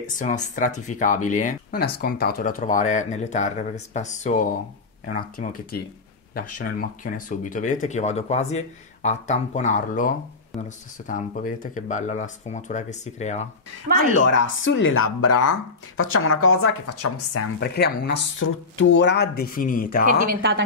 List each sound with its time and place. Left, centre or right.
0.0 s speech: left
13.9 s speech: left
17.6 s speech: left
20.1 s speech: right